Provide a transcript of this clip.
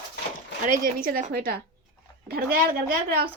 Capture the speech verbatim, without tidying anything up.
আর এই যে নিচে দেখো, এটা ঘর ঘর ঘর ঘর করে আওয়াজ।